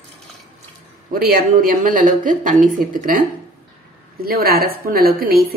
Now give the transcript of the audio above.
ஒரு 200 ml அளவுக்கு தண்ணி சேர்த்துக்கிறேன். இதில் ஒரு அரை ஸ்பூன் அளவுக்கு நெய்.